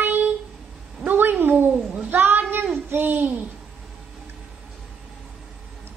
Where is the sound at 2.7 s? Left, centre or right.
Right.